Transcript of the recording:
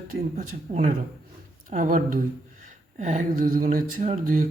3 5 15, আবার 2, 1, 2 দুগুণে 4, 2।